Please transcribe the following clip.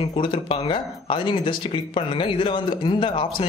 கொடுத்துருப்பாங்க. அதை நீங்கள் ஜஸ்ட் கிளிக் பண்ணுங்க. இதில் வந்து இந்த ஆப்ஷனை